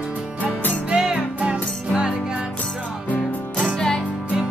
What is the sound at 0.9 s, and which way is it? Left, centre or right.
Music, centre.